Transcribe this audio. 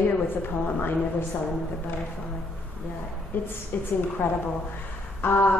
With the poem, I Never Saw Another Butterfly. Yeah, it's incredible.